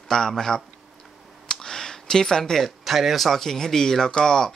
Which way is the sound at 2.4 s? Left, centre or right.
Centre.